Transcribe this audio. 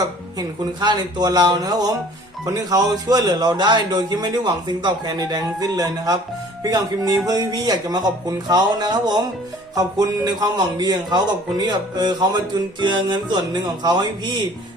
เห็นคุณค่าในตัวเรานะครับผมคนที่เขาช่วยเหลือเราได้โดยที่ไม่ได้หวังสิ่งตอบแทนใดๆทั้งสิ้นเลยนะครับพี่ทำคลิปนี้เพื่อที่พี่อยากจะมาขอบคุณเขานะครับผมขอบคุณในความหวังดีของเขาขอบคุณที่แบบเขามาจุนเจือเงินส่วนหนึ่งของเขาให้พี่